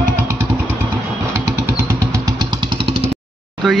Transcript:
तो।